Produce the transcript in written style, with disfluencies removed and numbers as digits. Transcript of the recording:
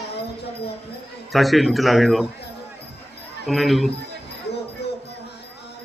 Ca sheˍ luˬ te la ve law. Tawˇ mehˆ lu.